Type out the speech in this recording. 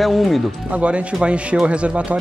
Úmido. Agora a gente vai encher o reservatório.